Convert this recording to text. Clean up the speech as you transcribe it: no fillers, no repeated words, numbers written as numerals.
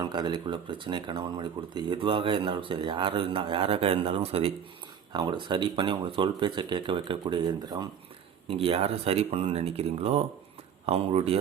காதலிக்குள்ள பிரச்சனை, கணவன் மனைவி கொடுத்து எதுவாக இருந்தாலும் சரி, யாராக இருந்தாலும் சரி, அவங்கள சரி பண்ணி உங்கள் சொல் பேச்சை கேட்க வைக்கக்கூடிய இயந்திரம். நீங்கள் யாரை சரி பண்ணணும்னு நினைக்கிறீங்களோ அவங்களுடைய